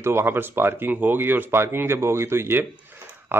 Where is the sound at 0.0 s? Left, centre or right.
Right.